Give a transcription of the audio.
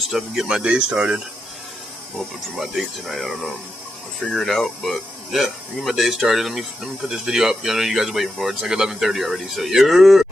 Stuff and get my day started. I'm hoping for my date tonight. I don't know. I'll figure it out, but yeah, get my day started. Let me put this video up. I know you guys are waiting for it. It's like 11:30 already, so yeah.